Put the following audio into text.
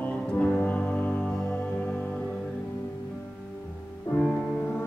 Time.